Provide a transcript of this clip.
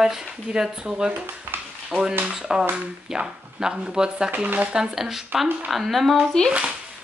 Wieder zurück. Und ja, nach dem Geburtstag gehen wir das ganz entspannt an, ne Mausi?